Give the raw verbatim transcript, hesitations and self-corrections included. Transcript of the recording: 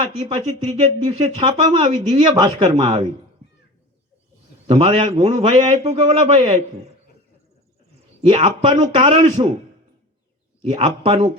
એ પાછી ત્રીજે દિવસે છાપામાં આવી, દિવ્ય ભાસ્કરમાં આવી. તમારે આ ગુણભાઈ આપ્યું કે ઓલા ભાઈ આપ્યું? એ આપવાનું કારણ શું? એ આપવાનું.